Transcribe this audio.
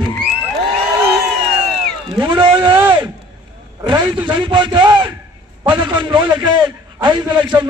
మూడోది, రైతు చనిపోతే 11 రోజులకే 5 లక్షల.